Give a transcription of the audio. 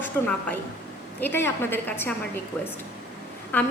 না পাই, এটাই আপনাদের কাছে আমার রিকোয়েস্ট। আমি।